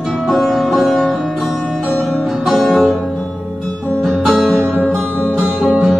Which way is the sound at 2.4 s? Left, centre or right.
Centre.